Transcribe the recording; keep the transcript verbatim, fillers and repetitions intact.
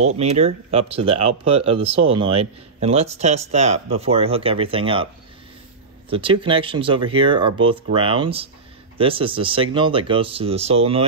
Voltmeter up to the output of the solenoid, and let's test that before I hook everything up. The two connections over here are both grounds. This is the signal that goes to the solenoid.